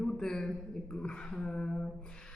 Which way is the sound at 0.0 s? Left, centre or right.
Centre.